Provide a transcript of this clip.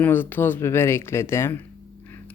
Kırmızı toz biber ekledim.